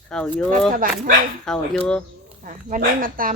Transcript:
เข้าอยู่ รัฐบาลไทย เข้าอยู่ ค่ะวันนี้มาตาม